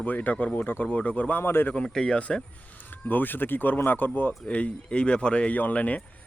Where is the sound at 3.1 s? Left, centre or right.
Left.